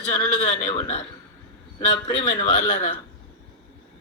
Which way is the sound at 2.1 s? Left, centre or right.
Centre.